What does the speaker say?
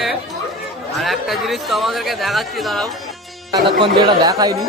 আর একটা জিনিস তোমাদেরকে দেখাচ্ছি, দাঁড়াও, এতক্ষণ যেটা দেখাইনি।